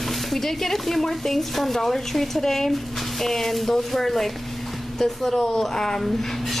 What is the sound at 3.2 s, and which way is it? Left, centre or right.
Speech, centre.